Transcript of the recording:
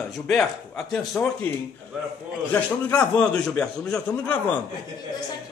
Gilberto, atenção aqui, hein? Já estamos gravando, Gilberto. Já estamos gravando.